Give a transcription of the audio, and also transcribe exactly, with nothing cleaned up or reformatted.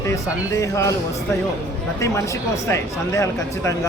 సందేహాలు వస్తాయో, ప్రతి మనిషికి వస్తాయి సందేహాలు ఖచ్చితంగా.